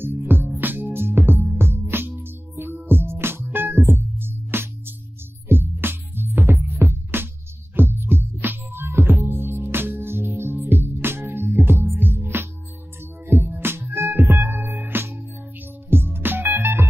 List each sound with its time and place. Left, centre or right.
0.0 s music: right